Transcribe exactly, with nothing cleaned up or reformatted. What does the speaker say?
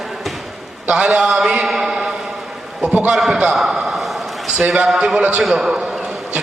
তাহলে আমি উপকার পেতাম। সেই ব্যক্তি বলেছিল।